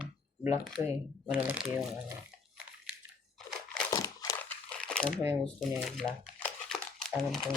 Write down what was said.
Black to eh. Malalaki yung ano. Ano pa yung gusto niya yung black? Alam ko.